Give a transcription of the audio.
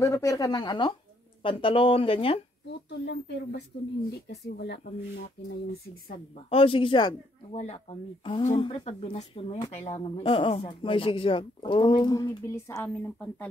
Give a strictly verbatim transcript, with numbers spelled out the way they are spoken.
Repair ka ng ano? Pantalon, ganyan? Putol lang pero baston hindi kasi wala kaming makina yung sigsag ba. Oh, sigsag. Wala kami. Ah. Siyempre pag binaston mo yan, kailangan mo isigsag. Oo, may Wala. sigsag. Pagka may Oh. bumibili sa amin ng pantalon,